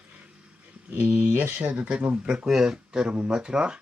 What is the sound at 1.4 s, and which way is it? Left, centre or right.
Speech, right.